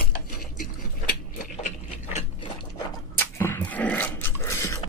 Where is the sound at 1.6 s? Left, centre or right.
Left.